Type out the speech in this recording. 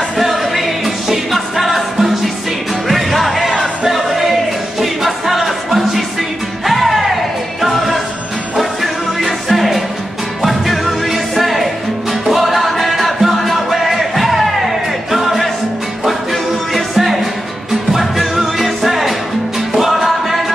Spill the beans, she must tell us what she's seen. Bring her here, spill the beans, she must tell us what she's seen. Hey, Doris, what do you say? What do you say? All our men have gone away. Hey, Doris, what do you say? What do you say? All our men.